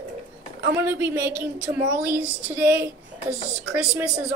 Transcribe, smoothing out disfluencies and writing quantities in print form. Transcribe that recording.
I'm going to be making tamales today because Christmas is